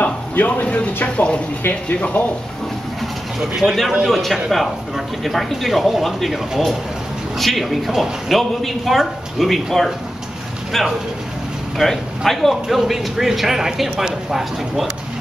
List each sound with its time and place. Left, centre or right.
0.0 s a sound: left
1.0 s speech: centre
1.6 s speech: left
2.0 s speech: left
3.0 s pigeon: centre
4.0 s a man's voice: centre
11.8 s a man's voice: centre